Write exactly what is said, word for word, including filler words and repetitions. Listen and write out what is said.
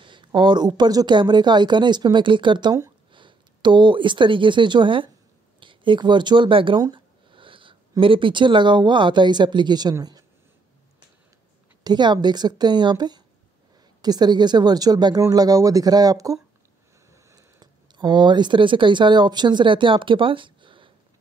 और ऊपर जो कैमरे का आइकन है इस पर मैं क्लिक करता हूँ तो इस तरीके से जो है एक वर्चुअल बैकग्राउंड मेरे पीछे लगा हुआ आता है इस एप्लीकेशन में। ठीक है, आप देख सकते हैं यहाँ पे किस तरीके से वर्चुअल बैकग्राउंड लगा हुआ दिख रहा है आपको। और इस तरह से कई सारे ऑप्शंस रहते हैं आपके पास।